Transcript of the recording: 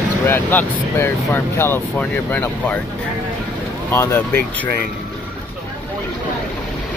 We're at Knott's Berry Farm, California, Buena Park, on the big train.